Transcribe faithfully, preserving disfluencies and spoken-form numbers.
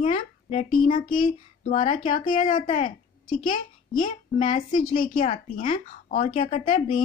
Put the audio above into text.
हैं, रेटिना के द्वारा क्या किया जाता है, ठीक है, ये मैसेज लेके आती हैं और क्या करता है, ब्रेन।